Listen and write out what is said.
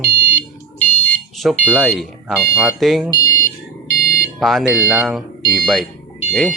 Supply ang ating panel ng e-bike. Okay?